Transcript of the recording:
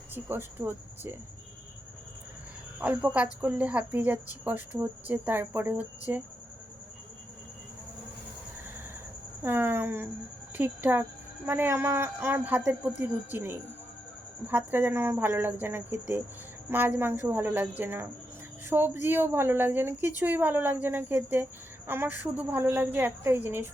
কষ্ট হচ্ছে। অল্প কাজ করলে হাঁপিয়ে যাচ্ছি, কষ্ট হচ্ছে। তারপরে হচ্ছে ঠিকঠাক মানে আমার আমার ভাতের প্রতি রুচি নেই। ভাতটা যেন আমার ভালো লাগছে না খেতে, মাছ মাংস ভালো লাগছে না, সবজিও ভালো লাগছে না, কিছুই ভালো লাগছে না খেতে। আমার শুধু ভালো লাগছে একটাই জিনিস।